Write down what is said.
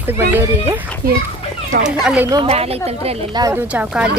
ಬಂದೇವ್ರಿ ಈಗ. ಅಲ್ಲೇನೋ ಮ್ಯಾಲ ಐತಲ್ರಿ, ಅಲ್ಲೆಲ್ಲ ಅದು ಜಾವಕಾಲಿ.